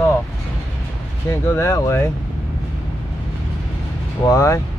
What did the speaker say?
Off. Can't go that way. Why?